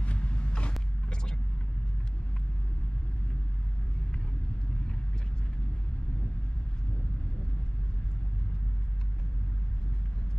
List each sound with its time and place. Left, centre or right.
0.0 s vehicle: left